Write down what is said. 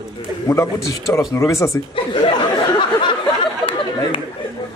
Muda kuti zvitaura zvinorovesa sei?